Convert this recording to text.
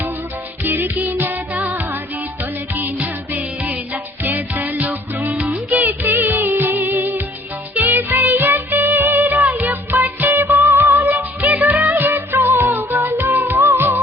ఎరిగిన దారి తొలగిన వేళ ఎదలు కృంగితి. యేసయ్య తీర ఎప్పటి వోలె ఎదురయ్యే త్రోవలో.